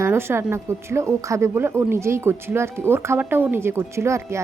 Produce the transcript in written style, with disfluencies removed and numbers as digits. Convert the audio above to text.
ঢ্যাঁড়স রান্না করছিল, ও খাবে বলে ও নিজেই করছিল আর কি, ওর খাবারটা ও নিজে করছিল আর কি।